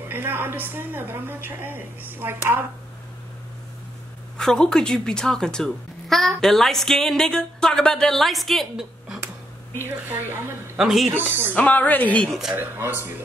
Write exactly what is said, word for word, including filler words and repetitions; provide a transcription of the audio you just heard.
And I understand that, but I'm not your ex. Like, I. So who could you be talking to? Huh? That light-skinned nigga? Talk about that light-skinned. Be here for you. I'm, a, I'm heated. I'm already heated. That it haunts me.